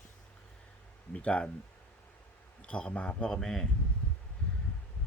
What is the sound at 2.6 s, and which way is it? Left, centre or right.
A man's voice, left.